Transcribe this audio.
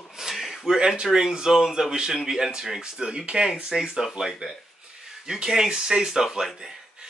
We're entering zones that we shouldn't be entering still. You can't say stuff like that. You can't say stuff like that.